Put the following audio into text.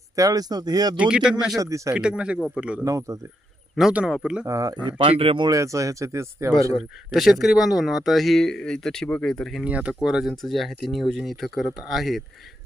त्यावेळेस नव्हतं. हे 2-3 दिवसात दिसायला. कीटकनाशक वापरलं होतं? नव्हतं ते. नव्हतं ना वापरलं? हा, हे पांढऱ्या मुळ्याचं ह्याचं तेच ते औषध आहे. ते तर शेतकरी बांधवांनो, आता ही इथं ठिबक आहे, तर ह्यांनी आता कोराजनचं जे आहे ते नियोजन इथं करत आहेत.